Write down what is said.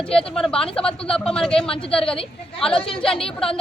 చేతులు మన బానిస బతుకులు తప్ప మనకేం మంచి జరగదు. ఆలోచించండి. ఇప్పుడు.